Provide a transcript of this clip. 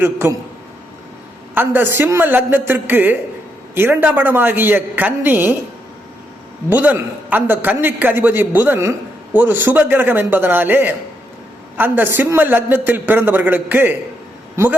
இருக்கும். அந்த சிம்ம லக்னத்திற்கு இரண்டாம் இடமாகிய கன்னி புதன், அந்த கன்னிக்கு அதிபதி புதன் ஒரு சுப கிரகம் என்பதனாலே அந்த சிம்ம லக்னத்தில் பிறந்தவர்களுக்கு முக